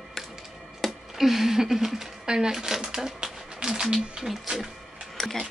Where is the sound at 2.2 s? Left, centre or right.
Centre.